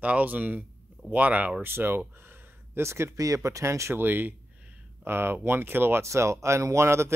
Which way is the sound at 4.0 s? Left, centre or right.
Right.